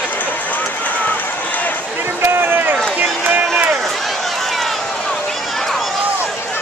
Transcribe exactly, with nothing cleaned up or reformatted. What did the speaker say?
Get him down there! Get him down there!